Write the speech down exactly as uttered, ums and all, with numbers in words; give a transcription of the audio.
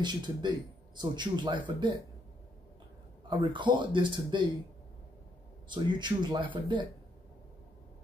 You today, so choose life or death. I record this today, so you choose life or death.